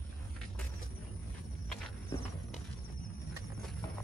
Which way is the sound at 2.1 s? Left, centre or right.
Centre.